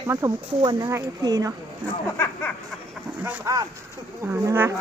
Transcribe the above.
มันสมควรนะคะ FC เนาะนะคะ นะคะ